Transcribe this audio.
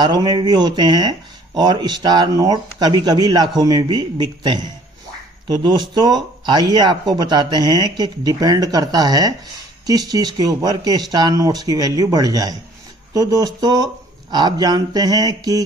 हज़ारों में भी होते हैं और स्टार नोट कभी कभी लाखों में भी बिकते हैं। तो दोस्तों आइए आपको बताते हैं कि डिपेंड करता है किस चीज़ के ऊपर कि स्टार नोट्स की वैल्यू बढ़ जाए। तो दोस्तों आप जानते हैं कि